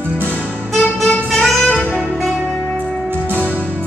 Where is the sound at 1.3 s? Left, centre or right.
Centre.